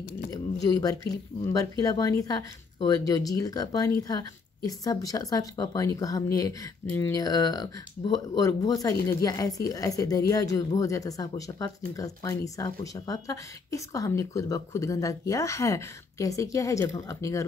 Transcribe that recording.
जो ये बर्फीला पानी था और जो झील का पानी था, इस सब साफ शफाफ पानी को हमने और बहुत सारी नदियाँ, ऐसे दरिया जो बहुत ज़्यादा साफ़ और शफाफ थे, जिनका पानी साफ़ और शफाफ था, इसको हमने खुद ब खुद गंदा किया है। कैसे किया है? जब हम अपने घर।